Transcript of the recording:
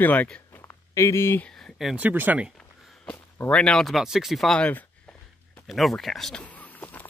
Be like 80 and super sunny. Right now it's about 65 and overcast.